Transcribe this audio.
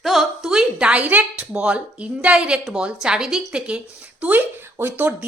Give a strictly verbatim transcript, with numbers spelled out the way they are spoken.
তো তুই ডাইরেক্ট বল, ইনডাইরেক্ট বল, চারিদিক থেকে তুই ওই তোর।